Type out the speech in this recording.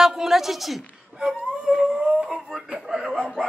Kumuna kiki?